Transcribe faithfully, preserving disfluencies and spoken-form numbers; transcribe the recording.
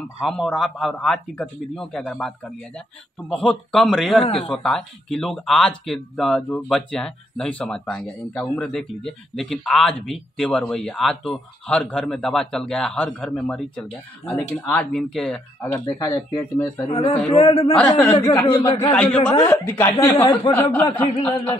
हम और आप और आज की गतिविधियों की अगर बात कर लिया जाए तो बहुत कम रेयर केस होता है कि लोग आज के जो बच्चे हैं नहीं समझ पाएंगे। इनका उम्र देख लीजिए, लेकिन आज भी तेवर वही है। आज तो हर घर में दवा चल गया, हर घर में मरीज चल गया, हाँ। लेकिन आज भी इनके अगर देखा जाए पेट में, शरीर में कहीं पेट में अरे दिखाइए मत, दिखाइए मत, दिखाइए मत। फोटो खींच।